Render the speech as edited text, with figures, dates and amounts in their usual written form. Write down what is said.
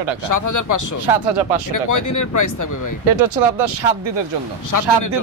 টাকা। 7500। 7500 টাকা। কয়দিনের প্রাইস থাকবে ভাই? এটা হচ্ছে আপনার 7 দিনের জন্য। 7 দিন।